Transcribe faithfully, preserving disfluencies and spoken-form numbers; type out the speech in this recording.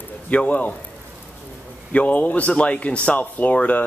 Yoel. Yoel, what was it like in South Florida?